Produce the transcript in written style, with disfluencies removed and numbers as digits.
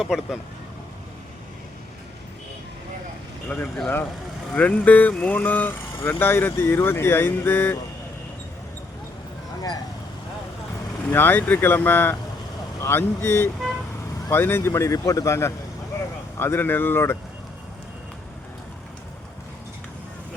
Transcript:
படுத்தணும். 2/3/2025 ஞாயிற்றுக்கிழமை 5:15 மணி ரிப்போர்ட்டு தாங்க. அதில் நிழலோடு.